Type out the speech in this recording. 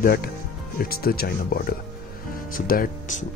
That it's the China border. So that's